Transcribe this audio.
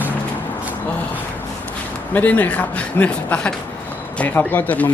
โอ้ ไม่ได้เหนื่อยครับ เหนื่อยสตาร์ทโอเคครับก็จะประ